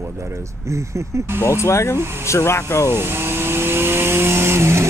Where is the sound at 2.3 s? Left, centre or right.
Left.